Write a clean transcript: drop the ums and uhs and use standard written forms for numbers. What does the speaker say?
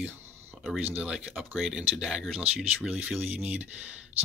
A reason to like upgrade into daggers unless you just really feel you need